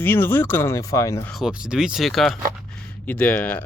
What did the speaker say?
Він виконаний файно, хлопці. Дивіться, яка іде.